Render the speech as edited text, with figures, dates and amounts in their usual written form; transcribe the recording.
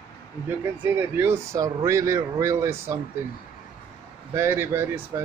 You can see the views are really, really something. Very, very special.